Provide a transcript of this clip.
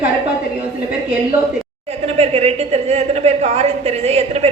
கருப்பா தெரியும், சில பேருக்கு எல்லோ தெரியும். எத்தனை பேருக்கு ரெட்டு தெரிஞ்சது, எத்தனை பேருக்கு ஆரஞ்சு தெரிஞ்சது, எத்தனை பேருக்கு?